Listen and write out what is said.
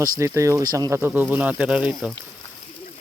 Tapos dito yung isang katutubo na natira rito.